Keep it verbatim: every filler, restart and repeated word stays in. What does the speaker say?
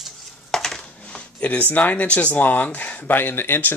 It is nine inches long by an inch.